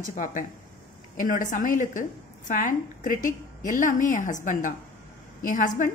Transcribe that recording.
பார்ப்பேன். என்னோட சமையலுக்கு ஃபேன், கிரிட்டிக் எல்லாமே என் ஹஸ்பண்ட் தான். என் ஹஸ்பண்ட்.